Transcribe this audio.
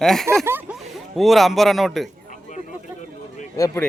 பூரா 50 ரூபா நோட்டு. எப்படி?